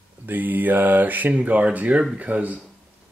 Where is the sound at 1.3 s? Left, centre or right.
Right.